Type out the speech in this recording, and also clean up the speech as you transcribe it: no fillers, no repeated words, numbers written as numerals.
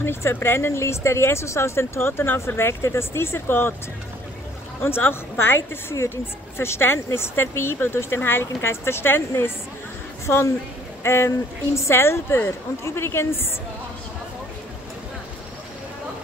Nicht verbrennen ließ, der Jesus aus den Toten auferweckte, dass dieser Gott uns auch weiterführt ins Verständnis der Bibel durch den Heiligen Geist, Verständnis von ihm selber. Und übrigens,